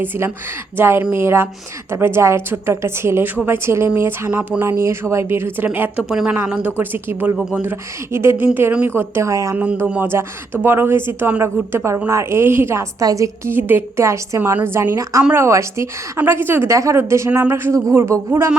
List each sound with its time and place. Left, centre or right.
0.8 s a woman's voice: right
4.3 s speech: centre
4.6 s a woman's voice: right
6.0 s speech: centre
6.3 s a woman's voice: right
13.5 s a woman's voice: right
16.1 s speech: right
16.6 s a woman's voice: right